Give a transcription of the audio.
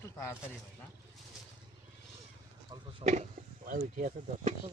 তাড়াতাড়ি হয় না, অল্প সময়। উঠে আছে 10।